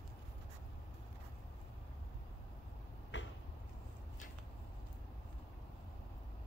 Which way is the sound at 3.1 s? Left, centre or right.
Left.